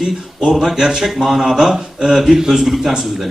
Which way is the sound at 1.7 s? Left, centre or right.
Right.